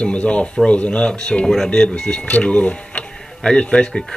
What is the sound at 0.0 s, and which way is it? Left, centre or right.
Speech, left.